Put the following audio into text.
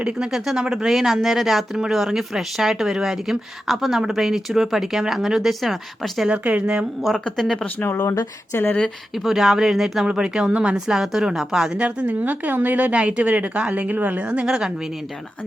എടുക്കുന്നൊക്കെ വെച്ചാൽ നമ്മുടെ ബ്രെയിൻ അന്നേരം രാത്രി മുഴുവൻ ഉറങ്ങി ഫ്രഷായിട്ട് വരുമായിരിക്കും. അപ്പോൾ നമ്മുടെ ബ്രെയിൻ ഇച്ചിരി കൂടെ പഠിക്കാൻ അങ്ങനെ ഉദ്ദേശിച്ചതാണ്. പക്ഷേ ചിലർക്ക് ഉറക്കത്തിന്റെ പ്രശ്നമുള്ളതുകൊണ്ട് ചിലർ ഇപ്പോൾ രാവിലെ എഴുന്നേറ്റ് നമ്മൾ പഠിക്കാൻ ഒന്നും മനസ്സിലാകാത്തവരുണ്ട്. അപ്പോൾ അതിന്റെ അർത്ഥം നിങ്ങൾക്ക് ഒന്നുകിൽ നൈറ്റ് വരെ എടുക്കാം, അല്ലെങ്കിൽ അത് നിങ്ങളുടെ കൺവീനിയൻ്റ് ആണ്.